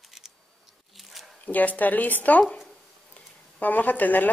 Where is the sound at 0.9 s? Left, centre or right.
Centre.